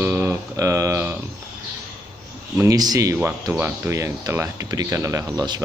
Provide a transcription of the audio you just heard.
Mengisi waktu-waktu yang telah diberikan oleh Allah.